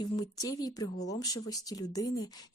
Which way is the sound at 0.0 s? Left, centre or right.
Centre.